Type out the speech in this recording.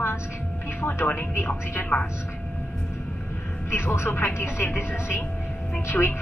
Mask before donning the oxygen mask. Please also practice safe distancing when queuing.